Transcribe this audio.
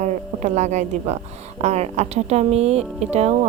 ওটা লাগাই দিবা। আর আঠাটা আমি এটাও।